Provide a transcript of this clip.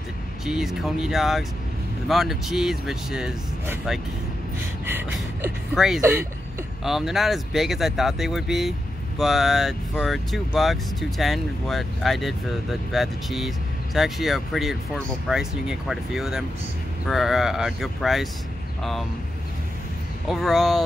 The cheese Coney dogs, the mountain of cheese, which is like crazy. They're not as big as I thought they would be, but for $2, $2.10, what I did for the cheese, it's actually a pretty affordable price. You can get quite a few of them for a good price. Overall,